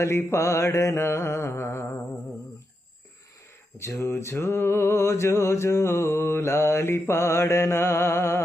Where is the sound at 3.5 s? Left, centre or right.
Left.